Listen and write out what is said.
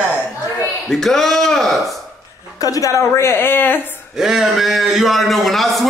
Because. Cause you got a red ass. Yeah, man. You already know when I switch.